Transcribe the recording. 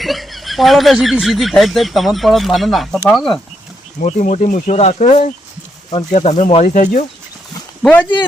પડો તો સીધી સીધી થઈ થઈ તમને પડો તો મને નાખતો ફાવે કે. મોટી મોટી મૂછો રાખે અને કે તમે મોડી થઈ ગયો. બોજી.